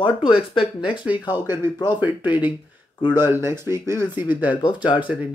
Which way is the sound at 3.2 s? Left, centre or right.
Right.